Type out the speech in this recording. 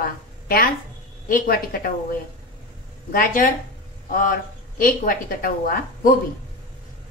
प्याज, एक वाटी कटा हुए गाजर और एक वाटी कटा हुआ गोभी।